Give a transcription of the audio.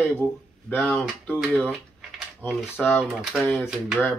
Cable down through here on the side of my fans and grab.